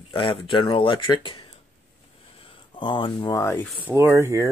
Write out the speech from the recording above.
I have a General Electric on my floor here.